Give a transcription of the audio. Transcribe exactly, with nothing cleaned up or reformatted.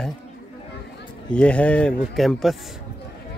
ये है वो कैंपस।